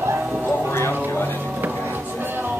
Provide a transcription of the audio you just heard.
What were you up to? I didn't.